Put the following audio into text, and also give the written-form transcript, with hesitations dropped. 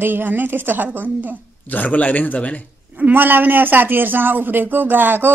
भन्ने त्यस्तो खालको हुन्थ्यो। झर्को लाग्दैन तपाईँलाई? मलाई पनि अब साथीहरूसँग उफ्रेको गएको।